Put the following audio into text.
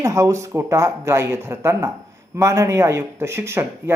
House Kota ग्राह्य धरताना माननीय आयुक्त शिक्षण.